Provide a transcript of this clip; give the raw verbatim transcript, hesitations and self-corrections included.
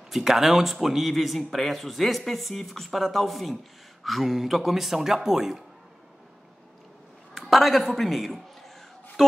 Ficarão disponíveis impressos específicos para tal fim, junto à comissão de apoio. Parágrafo primeiro.